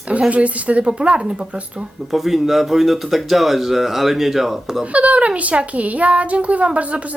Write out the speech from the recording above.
Ja myślałam, że jesteś wtedy popularny po prostu. No powinno to tak działać, że ale nie działa podobno. No dobra, misiaki, ja dziękuję wam bardzo za